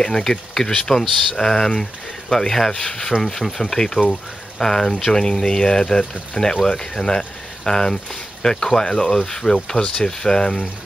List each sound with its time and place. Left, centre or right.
0.0 s speech: centre
2.7 s speech: left
3.2 s speech: centre